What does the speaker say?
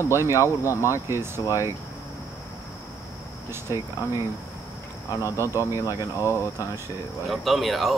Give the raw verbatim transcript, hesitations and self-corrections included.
Blame me. I would want my kids to like just take. I mean, I don't know. Don't throw me in like an old time shit. Like, Don't throw me in an old.